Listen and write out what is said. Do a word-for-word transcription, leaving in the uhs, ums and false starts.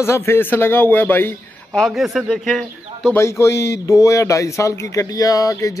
सा फेस लगा हुआ है भाई। आगे से देखें तो भाई कोई दो या ढाई साल की कटिया के।